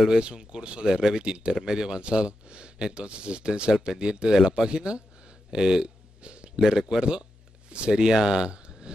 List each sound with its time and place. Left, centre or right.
0.1 s speech: right
4.4 s speech: centre
4.6 s a sound: right
6.6 s speech: centre